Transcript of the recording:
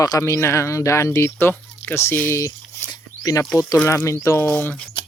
Kami ng daan dito kasi pinaputol namin tong.